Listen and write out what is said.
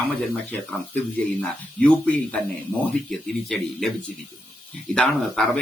രാമജന്മക്ഷേത്രം സ്ഥിതി ചെയ്യുന്ന UP-യിൽ തന്നെ മോദിക്ക് തിരിച്ചടി ലഭിച്ചിരിക്കുന്നു. ഇതാണ്.